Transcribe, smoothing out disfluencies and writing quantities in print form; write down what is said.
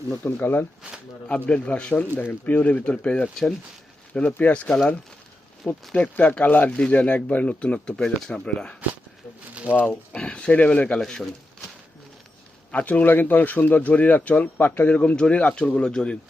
নতুন colour, update version. দেখেন, পিওরের ভিতর পেয়ে যাচ্ছেন। এটা হলো পেঁয়াজ কালার। প্রত্যেকটা কালার ডিজাইন একবারে নতুনত্ব পেয়ে যাচ্ছেন আপনারা। ওয়াও, সেই লেভেলের কালেকশন। আঁচলগুলো কিন্তু অনেক সুন্দর, জরির আঁচল। পাটটা যেরকম জরির, আঁচলগুলো জরির।